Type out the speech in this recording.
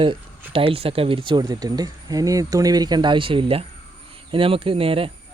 ടൈൽസൊക്കെ വിരിച്ചു കൊടുത്തിട്ടുണ്ട്. ഇനി തുണി വിരിക്കേണ്ട ആവശ്യമില്ല. ഇനി നമുക്ക് നേരെ.